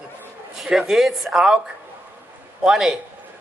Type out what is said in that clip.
Für jedes Aug eine.